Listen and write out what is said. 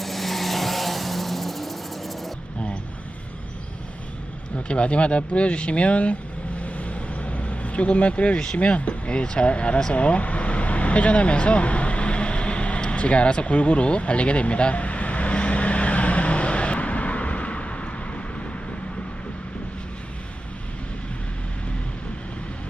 네. 이렇게 마디마다 뿌려주시면, 조금만 뿌려주시면 잘 알아서 회전하면서 지가 알아서 골고루 발리게 됩니다.